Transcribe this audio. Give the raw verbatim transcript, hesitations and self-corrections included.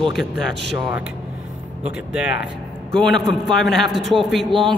Look at that shark. Look at that. Growing up from five and a half to twelve feet long.